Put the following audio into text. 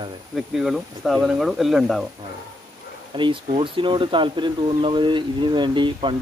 വ്യക്തികളും സ്ഥാപനങ്ങളും എല്ലാം ഉണ്ടാവും. അല്ല, ഈ സ്പോർട്സിനോട് താല്പര്യം തോന്നുന്നവർ ഇതിനു വേണ്ടി ഫണ്ട്.